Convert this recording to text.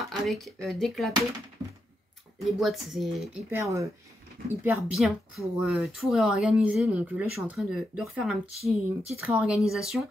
Avec des clapets. Les boîtes, c'est hyper bien pour tout réorganiser. Donc là, je suis en train de refaire une petite réorganisation.